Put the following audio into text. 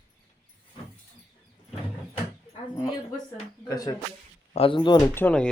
अजून एक बसन. कशात? अजून दोन आहेत, ठेव ना.